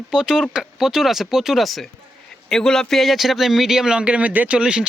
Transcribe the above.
প্রচুর প্রচুর আছে, প্রচুর আছে। এগুলো পেয়ে যাচ্ছেন আপনি মিডিয়াম লঙ্গের মধ্যে 40 ইঞ্চি।